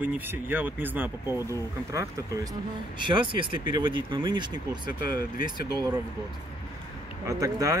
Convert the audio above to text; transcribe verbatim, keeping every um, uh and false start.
Не все, я вот не знаю по поводу контракта, то есть Мгм. Сейчас, если переводить на нынешний курс, это двести долларов в год. А О. тогда.